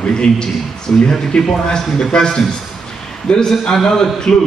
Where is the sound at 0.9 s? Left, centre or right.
Left.